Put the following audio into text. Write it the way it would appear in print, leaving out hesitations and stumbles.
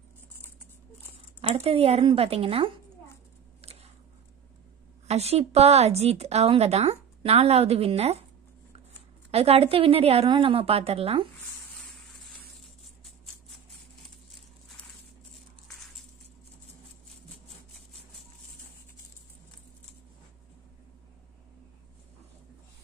அடுத்தது யாருன்னு பார்த்தீங்கன்னா அஷிபா அஜித், அவங்க தான் நாலாவது வின்னர். அதுக்கு அடுத்த வின்னர் யாருன்னு நம்ம பார்த்துடலாம்.